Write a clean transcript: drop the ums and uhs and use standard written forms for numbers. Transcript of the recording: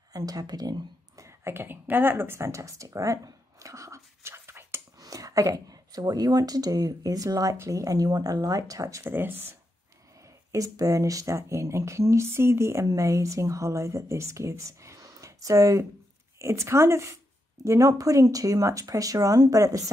And tap it in. Okay, now that looks fantastic, right? Just wait. Okay, so what you want to do is lightly, and you want a light touch for this, is burnish that in. And can you see the amazing hollow that this gives? So it's kind of, you're not putting too much pressure on, but at the